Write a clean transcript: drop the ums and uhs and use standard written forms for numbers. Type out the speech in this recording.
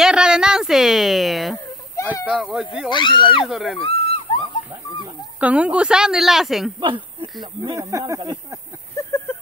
Tierra de Nance. Ahí está, hoy sí la hizo René. Con un gusano y la hacen.